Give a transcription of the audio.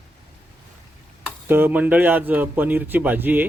तर मंडळी, आज पनीरची भाजी आहे.